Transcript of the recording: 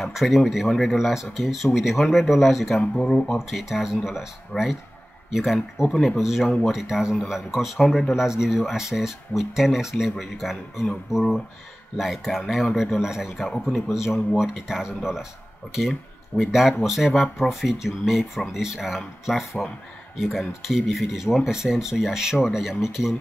I'm trading with $100. Okay, so with $100 you can borrow up to $1,000, right? You can open a position worth $1,000 because $100 gives you access with 10x leverage. You can, you know, borrow like $900 and you can open a position worth $1,000. Okay, with that, whatever profit you make from this platform, you can keep. If it is 1%, so you are sure that you're making.